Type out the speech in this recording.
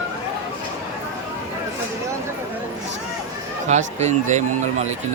ખાસ કરીને જય મંગલમાં લખી.